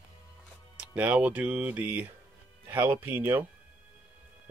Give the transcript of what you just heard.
Now we'll do the jalapeno.